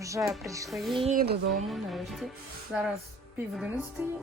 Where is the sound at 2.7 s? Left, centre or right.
Centre.